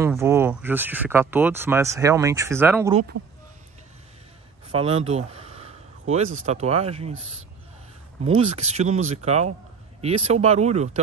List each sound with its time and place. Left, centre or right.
0.0 s speech: centre
4.6 s speech: centre
8.2 s speech: centre